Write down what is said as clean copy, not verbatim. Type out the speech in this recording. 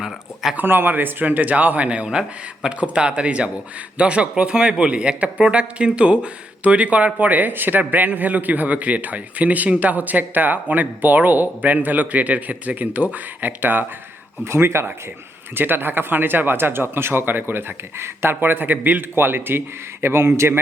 এখনও আমার রেস্টুরেন্টে যাওয়া হয় নাই ওনার, বাট খুব তাড়াতাড়ি যাব। দর্শক, প্রথমেই বলি, একটা প্রোডাক্ট কিন্তু তৈরি করার পরে সেটার ব্র্যান্ড ভ্যালু কীভাবে ক্রিয়েট হয়, ফিনিশিংটা হচ্ছে একটা অনেক বড় ব্র্যান্ড ভ্যালু ক্রিয়েটের ক্ষেত্রে কিন্তু একটা ভূমিকা রাখে, যেটা ঢাকা ফার্নিচার বাজার যত্ন সহকারে করে থাকে। তারপরে থাকে বিল্ড কোয়ালিটি এবং যে